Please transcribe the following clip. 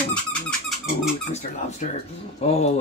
Oh, it's Mr. Lobster. Oh,